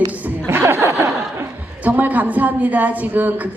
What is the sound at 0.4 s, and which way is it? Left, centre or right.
Chuckle, right.